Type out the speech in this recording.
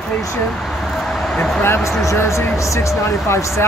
Location in Paramus, New Jersey, 695 South.